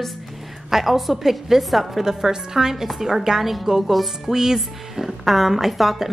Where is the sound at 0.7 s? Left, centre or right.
Centre.